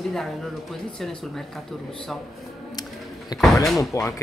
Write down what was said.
Consolidare la loro posizione sul mercato russo. Ecco, parliamo un po' anche